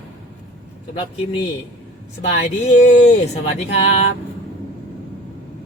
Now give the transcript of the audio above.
สำหรับคลิปนี้สบายดี สวัสดีครับ